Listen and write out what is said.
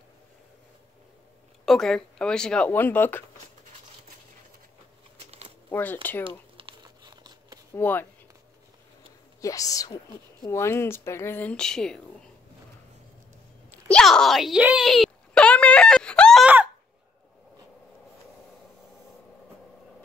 Okay, I wish I got one book. Or is it two? One. Yes, one's better than two. Yeah, yay! Mommy! Ah!